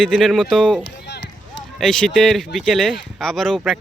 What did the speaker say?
প্রতিদিনের মতো এই শীতের বিকেলে আবারও।